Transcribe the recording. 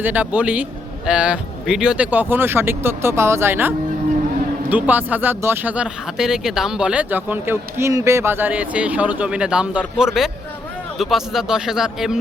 যেটা বলি, ভিডিওতে কখনো সঠিক তথ্য পাওয়া যায় না। 2-5 হাজার 10 হাজার হাতে রেখে দাম বলে, যখন কেউ কিনবে বাজারে এসে সরজমিনে দাম দর করবে, 2-5 হাজার 10 হাজার এমনি।